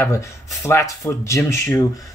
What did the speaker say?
Have a flat foot gym shoe.